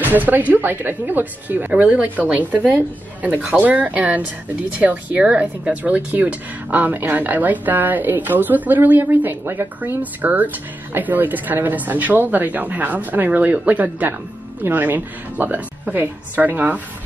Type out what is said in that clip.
But I do like it. I think it looks cute. I really like the length of it and the color and the detail here. I think that's really cute. And I like that it goes with literally everything. Like a cream skirt, I feel like is kind of an essential that I don't have. And I really like a denim. You know what I mean? Love this. Okay, starting off.